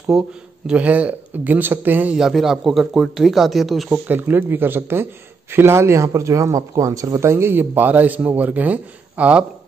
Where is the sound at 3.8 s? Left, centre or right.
Right.